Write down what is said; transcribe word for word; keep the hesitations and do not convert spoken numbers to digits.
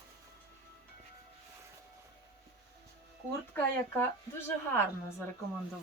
Куртка, яка дуже гарно зарекомендувала.